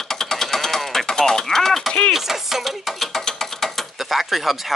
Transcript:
I know. Like Paul, not enough teeth. This has so many teeth. The factory hubs have